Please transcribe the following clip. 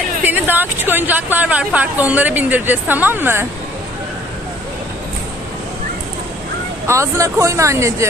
Seni daha küçük oyuncaklar var farklı, onlara bindireceğiz, tamam mı? Ağzına koyma anneciğim.